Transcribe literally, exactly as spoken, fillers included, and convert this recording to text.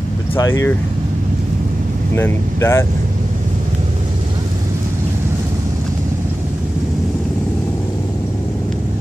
The tie here, and then that.